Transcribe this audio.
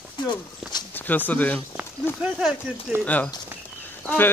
Jo. Kriegst du den. Nu festhalten den. Ja.